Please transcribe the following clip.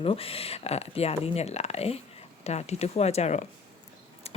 လို့အပြာလေးနဲ့လာတယ်ဒါဒီတစ်ခုကကြတော့။